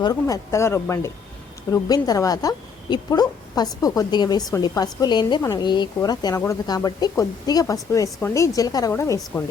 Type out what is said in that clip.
వరకు మెత్తగా రుబ్బండి. రుబ్బిన తర్వాత ఇప్పుడు పసుపు కొద్దిగా వేసుకోండి. పసుపు లేనిదే మనం ఏ కూర తినకూడదు కాబట్టి కొద్దిగా పసుపు వేసుకోండి. జీలకర్ర కూడా వేసుకోండి.